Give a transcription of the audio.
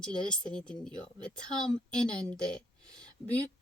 Seni dinliyor ve tam en önde büyük.